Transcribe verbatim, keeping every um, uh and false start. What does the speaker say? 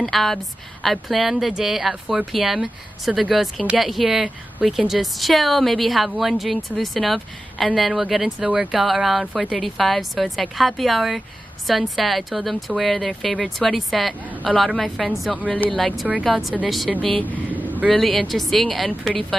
Abs. I planned the day at four p m so the girls can get here. We can just chill, maybe have one drink to loosen up, and then we'll get into the workout around four thirty-five. So it's like happy hour, sunset. I told them to wear their favorite sweaty set. A lot of my friends don't really like to work out, so this should be really interesting and pretty fun.